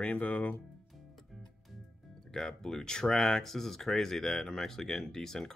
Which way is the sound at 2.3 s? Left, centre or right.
Centre.